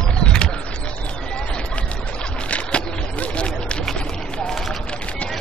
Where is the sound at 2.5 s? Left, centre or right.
Left.